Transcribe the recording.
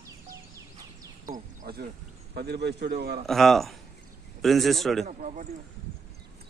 अच्छा, कदीर भाई स्टूडियो वगैरह। हाँ, Prince studio. Property.